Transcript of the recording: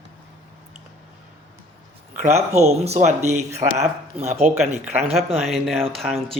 ครับผมสวัสดีครับ มาพบกันอีกครั้งครับในแนวทาง